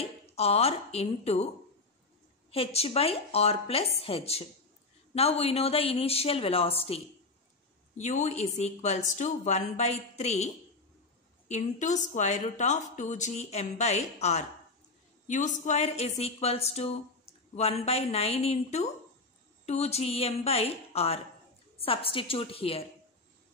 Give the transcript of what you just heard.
R into h by r plus h. Now we know the initial velocity. U is equals to 1 by 3 into square root of 2gm by r. U square is equals to 1 by 9 into 2gm by r. Substitute here.